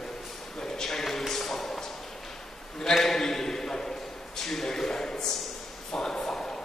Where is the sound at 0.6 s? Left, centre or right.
Centre.